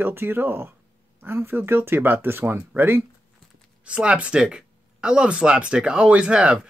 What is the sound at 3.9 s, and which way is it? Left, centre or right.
Speech, centre.